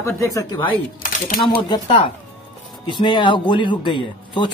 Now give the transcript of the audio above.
पर देख सकते हो भाई इतना मोट गत्ता, इसमें गोली रुक गई है। सोचो।